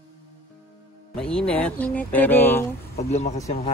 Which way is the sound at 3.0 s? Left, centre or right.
Left.